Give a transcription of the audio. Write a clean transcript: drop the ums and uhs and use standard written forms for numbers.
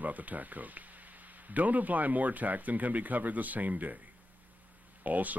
About the Tack Coat. Don't apply more tack than can be covered the same day. Also,